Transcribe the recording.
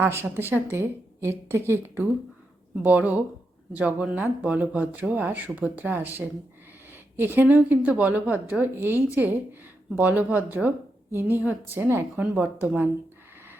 তার সাথে সাথে এর থেকে একটু বড় জগন্নাথ, বলভদ্র আর সুভদ্রা আসেন। এখানেও কিন্তু বলভদ্র, এই যে বলভদ্র, ইনি হচ্ছেন এখন বর্তমান।